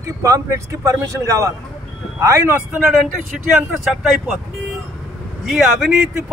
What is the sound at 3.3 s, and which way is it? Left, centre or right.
Speech, centre.